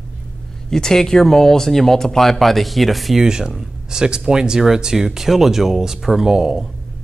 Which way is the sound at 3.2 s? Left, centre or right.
Centre.